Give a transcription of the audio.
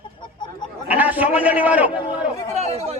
అన్నా సోమల్లోని వారు.